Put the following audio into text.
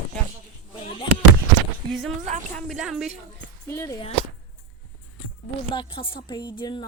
Böyle. Yüzümüzü zaten bilen bir bilir ya. Burada kasap Ece'nin.